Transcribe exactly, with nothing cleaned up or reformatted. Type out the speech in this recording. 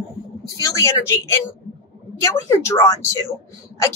Feel the energy and get what you're drawn to.